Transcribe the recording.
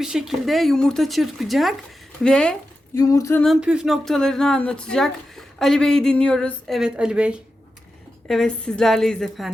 Bir şekilde yumurta çırpacak ve yumurtanın püf noktalarını anlatacak. Ali Bey'i dinliyoruz. Evet Ali Bey. Evet, sizlerleyiz efendim.